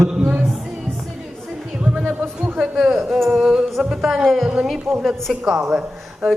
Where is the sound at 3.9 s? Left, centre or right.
Centre.